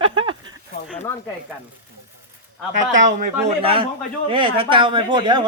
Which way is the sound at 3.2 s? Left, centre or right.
Right.